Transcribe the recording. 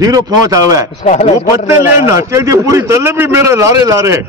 05 आवे। वो पत्ते ले नाचे जी, पूरी तलब भी मेरे लारे लारे।